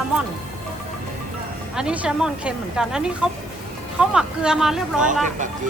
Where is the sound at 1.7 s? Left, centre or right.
Centre.